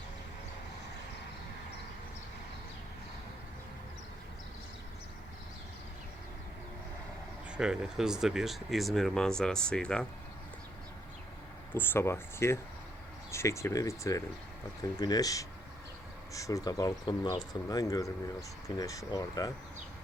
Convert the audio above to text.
Şöyle hızlı bir İzmir manzarasıyla bu sabahki çekimi bitirelim. Bakın güneş şurada balkonun altından görünüyor. Güneş orada.